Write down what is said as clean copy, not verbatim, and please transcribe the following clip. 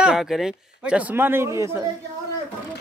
क्या करें, चश्मा नहीं लिए सर।